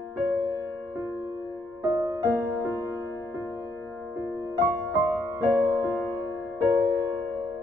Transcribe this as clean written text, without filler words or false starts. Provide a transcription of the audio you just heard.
(no speech)